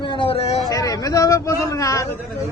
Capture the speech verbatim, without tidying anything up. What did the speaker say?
சரி, மெதுவாவே போக சொல்லுங்க.